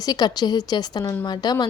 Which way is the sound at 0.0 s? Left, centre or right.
Left.